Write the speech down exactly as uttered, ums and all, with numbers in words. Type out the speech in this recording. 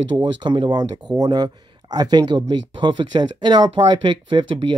Doors coming around the corner. I think it would make perfect sense, and I'll probably pick fifth to be